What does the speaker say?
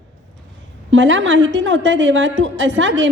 मला माहिती नव्हतं देवा, तू असा गेम.